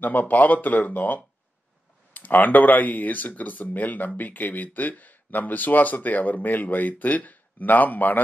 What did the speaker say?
நம்ம பாவத்தில் இருந்தோம். ஆண்டவராகிய இயேசு கிறிஸ்துவின் மேல் நம்பிக்கை வைத்து நம் விசுவாசத்தை அவர் மேல் வைத்து நாம் மன